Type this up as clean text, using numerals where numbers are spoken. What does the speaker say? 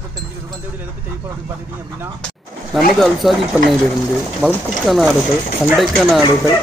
தெரிஞ்சுக்கிட்டு இருக்கோம். இந்த வீடியோவில் எதை பற்றி தெரிய போகிறோம் அப்படின்னு பார்த்துக்கிட்டீங்க அப்படின்னா, நமது அல்சாதி பண்ணையிலிருந்து வளர்ப்புக்கான ஆடுகள், சண்டைக்கான ஆடுகள்.